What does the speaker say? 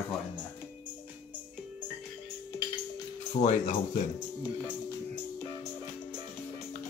Right in there. Before I eat the whole thing.